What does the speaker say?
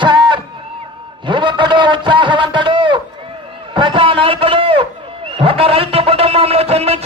యువకుడు, ఉత్సాహవంతుడు, ప్రజానాయకుడు, ఒక రైతు కుటుంబంలో జన్మించి.